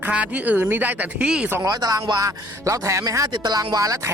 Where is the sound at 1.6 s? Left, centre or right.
Right.